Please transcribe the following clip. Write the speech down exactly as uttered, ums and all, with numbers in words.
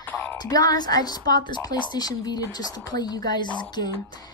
To be honest, I just bought this PlayStation Vita just to play you guys' game.